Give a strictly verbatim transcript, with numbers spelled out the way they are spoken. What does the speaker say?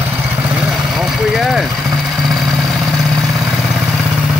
Yeah, off we go.